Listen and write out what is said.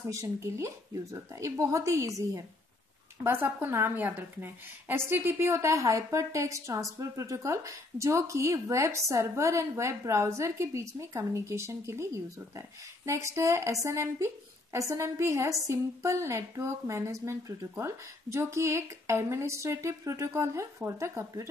Transmission के लिए use होता है। ये बहुत ही इजी है, बस आपको नाम याद रखना है। HTTP होता है hyper text transfer protocol, जो कि web server and web browser के बीच में कम्युनिकेशन के लिए यूज होता है। नेक्स्ट है SNMP। SNMP है simple network management protocol, जो कि एक एडमिनिस्ट्रेटिव प्रोटोकॉल है for the computer.